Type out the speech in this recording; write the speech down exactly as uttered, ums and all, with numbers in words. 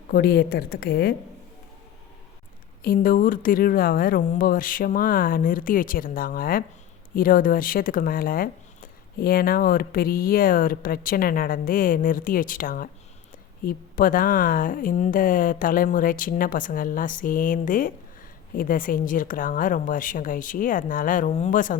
கொடி ஏற்றுறதுக்கு. இந்த ஊர் திருவிழாவை ரொம்ப வருஷமாக நிறுத்தி வச்சுருந்தாங்க, இருபது வருஷத்துக்கு மேலே. ஏன்னா ஒரு பெரிய ஒரு பிரச்சனை நடந்து நிறுத்தி வச்சிட்டாங்க. இப்போ தான் இந்த தலைமுறை சின்ன பசங்கள்லாம் சேர்ந்து இதை செஞ்சுருக்குறாங்க ரொம்ப வருஷம் கழித்து. அதனால் ரொம்ப சந்.